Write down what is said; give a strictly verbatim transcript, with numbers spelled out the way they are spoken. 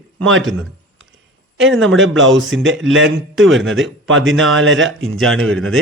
മാറ്റുന്നത്. ഇനി നമ്മുടെ ബ്ലൗസിൻ്റെ ലെങ്ത്ത് വരുന്നത് പതിനാലര ഇഞ്ചാണ് വരുന്നത്.